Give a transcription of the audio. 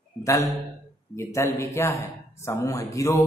दल, ये दल भी क्या है? समूह है। गिरोह।